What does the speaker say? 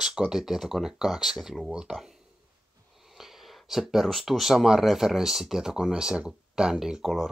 Kotitietokone 80-luvulta. Se perustuu samaan referenssitietokoneeseen kuin Tandyn Color.